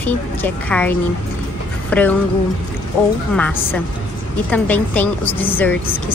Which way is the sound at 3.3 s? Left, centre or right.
Centre.